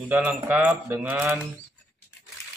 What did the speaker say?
Sudah lengkap dengan.